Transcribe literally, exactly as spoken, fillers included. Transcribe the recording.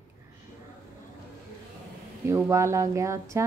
ये उबाल आ गया अच्छा।